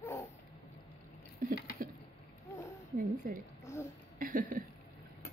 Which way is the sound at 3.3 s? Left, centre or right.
Right.